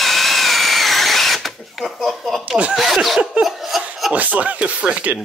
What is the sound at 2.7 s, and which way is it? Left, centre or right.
Speech, centre.